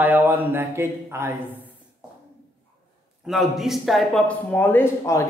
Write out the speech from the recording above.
By our naked eyes. Now this type of smallest